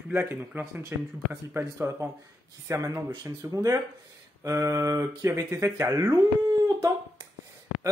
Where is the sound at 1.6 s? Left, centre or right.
Right.